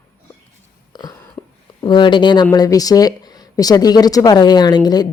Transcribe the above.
വേർഡിനെ നമ്മൾ വിശദീകരിച്ച് പറയുകയാണെങ്കിൽ,